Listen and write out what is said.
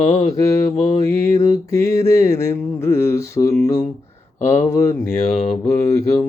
தாகமாயிருக்கிறேன் என்று சொல்லும் அவர் ஞாபகம்.